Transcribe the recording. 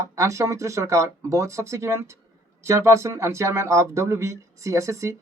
And Soumitra Sarkar, both subsequent chairperson and chairman of WBCSSC.